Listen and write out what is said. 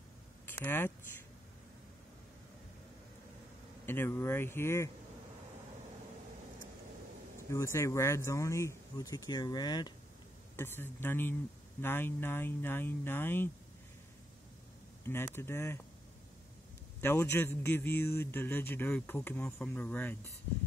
Catch. And then right here, it will say reds only. It will take your red. This is 99999. And after that, that will just give you the legendary Pokemon from the reds.